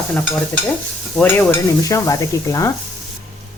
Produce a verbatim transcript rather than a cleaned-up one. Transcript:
வாசனை போகிறதுக்கு ஒரே ஒரு நிமிஷம் வதக்கிக்கலாம்.